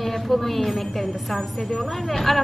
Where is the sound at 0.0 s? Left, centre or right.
Centre.